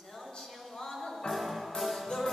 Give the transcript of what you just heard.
Don't you wanna love the